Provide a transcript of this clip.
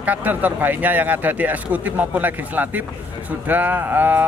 Kader terbaiknya yang ada di eksekutif maupun legislatif sudah.